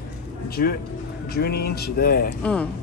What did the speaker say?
10 12インチで。